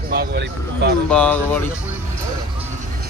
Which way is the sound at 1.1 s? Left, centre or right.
Centre.